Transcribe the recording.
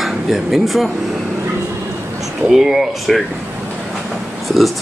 Jamen indenfor. Stor seng. Fedest.